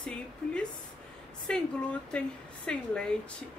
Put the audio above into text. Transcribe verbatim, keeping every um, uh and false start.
Simples, sem glúten, sem leite.